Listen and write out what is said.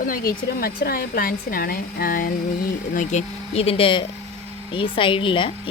അപ്പോൾ നോക്കി, ഇച്ചിരി മച്ചറായ പ്ലാന്റ്സിനാണ് ഈ നോക്കിയേ, ഇതിന്റെ ഈ സൈഡിൽ.